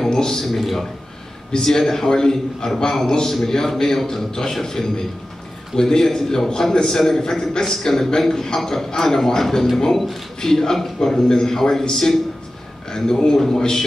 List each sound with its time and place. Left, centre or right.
0.1 s a man's voice: centre
0.6 s a man's voice: centre
1.5 s a man's voice: centre